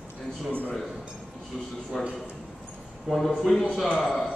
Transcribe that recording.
En su empresa, en sus esfuerzos. Cuando fuimos a